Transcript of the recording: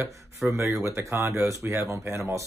Familiar with the condos we have on Panama.